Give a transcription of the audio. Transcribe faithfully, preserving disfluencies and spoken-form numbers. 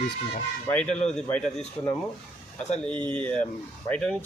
బయటలో బయట తీసుకున్నాము. అసలు ఈ బయట నుంచి.